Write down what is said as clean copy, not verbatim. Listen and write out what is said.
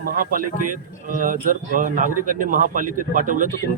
महापालिकेत जर नागरिकांनी महापालिकेत पाठवलं तर.